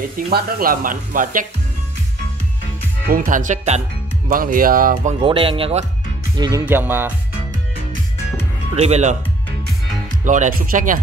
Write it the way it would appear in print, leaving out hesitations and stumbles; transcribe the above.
Tiếng bass rất là mạnh và chắc, vuông thành sắc cạnh. Vân thì vân gỗ đen nha các bác, như những dòng mà JBL, loa đẹp xuất sắc nha.